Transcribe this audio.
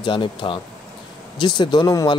जानिब था, जिससे दोनों ममालिक।